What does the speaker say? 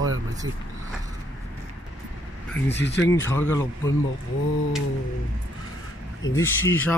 係咪先？平時精彩嘅六本木，哦，連啲書衫。